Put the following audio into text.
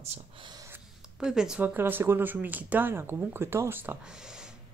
Poi penso anche alla seconda su Mkhitaryan, comunque tosta.